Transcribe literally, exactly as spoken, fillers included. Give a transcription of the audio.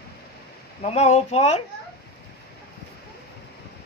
Mama, O for?